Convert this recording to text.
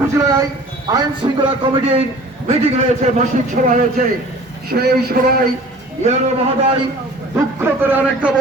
উপজেলায় আইন শৃঙ্খলা কমিটির মিটিং হয়েছে, মাসিক সভা হয়েছে। সেই সভায় ইউএনও মহোদয় দুঃখ করে অনেকটা।